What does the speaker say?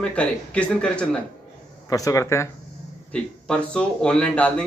में करें, किस दिन करें चंदन? परसों करते हैं। ठीक, परसों ऑनलाइन डाल देंगे।